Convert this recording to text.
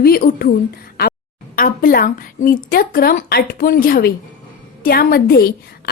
उठून आपला नित्यक्रम आटपून घ्यावे. त्यामध्ये.